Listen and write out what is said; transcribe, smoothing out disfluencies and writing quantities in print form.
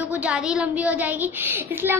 कुछ ज़्यादा ही लंबी हो जाएगी, इसलिए।